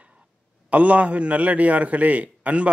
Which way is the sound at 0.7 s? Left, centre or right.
Right.